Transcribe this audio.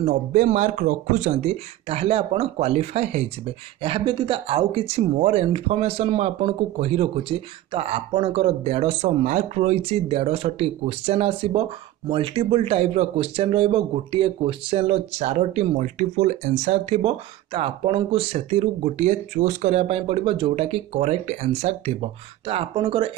90 mark ରଖୁଛନ୍ତି, ତାହେଲେ ଆପଣ କ୍ୱାଲିଫାଏ ହେଇଯିବେ। ଏହା ବ୍ୟତୀତ ଆଉ କିଛି ମୋର ଇନଫର୍ମେସନ୍ ମୁଁ ଆପଣଙ୍କୁ କହି ରଖୁଛି। ତ ଆପଣଙ୍କର 150 ମାର୍କ ରହିଛି, 150ଟି କ୍ୱେଶ୍ଚନ୍ ଆସିବ, ମଲ୍ଟିପୁଲ୍ ଟାଇପ୍ର କ୍ୱେଶ୍ଚନ୍ ରହିବ। ଗୋଟିଏ କ୍ୱେଶ୍ଚନ୍ର ଚାରୋଟି ମଲ୍ଟିପୁଲ୍ ଆନ୍ସର୍ ଥିବ। ତ ଆପଣଙ୍କୁ ସେଥିରୁ ଗୋଟିଏ ଚୁଜ୍ କରିବା ପାଇଁ ପଡ଼ିବ, ଯେଉଁଟାକି କରେକ୍ଟ ଆନ୍ସର୍ ଥିବ। ତ ଆପଣଙ୍କର।